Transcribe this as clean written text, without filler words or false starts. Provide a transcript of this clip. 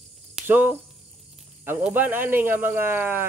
So, ang uban ani nga mga